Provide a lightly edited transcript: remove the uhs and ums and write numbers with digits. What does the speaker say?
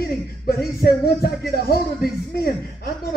But he said, once I get a hold of these men, I'm going to